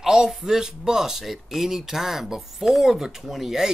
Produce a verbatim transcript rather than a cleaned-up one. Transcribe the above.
Off this bus at any time before the twenty-eighth.